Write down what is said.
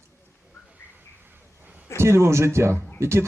Втілював життя, які.